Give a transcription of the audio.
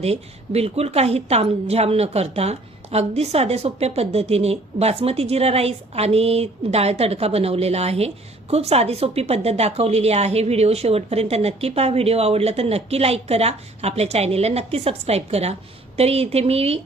बिलकुल काही तामझाम न करता अगदी साध्या सोप्या पद्धतीने बासमती जिरा राईस आणि डाळ तडका बनवलेला आहे. खूप साधी सोपी पद्धत दाखवलेली आहे. व्हिडिओ शेवटपर्यंत नक्की पहा. व्हिडिओ आवडला तर नक्की लाईक करा, आपल्या चॅनेलला नक्की सबस्क्राईब करा. तरी इथे मी